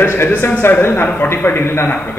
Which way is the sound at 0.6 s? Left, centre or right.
Left.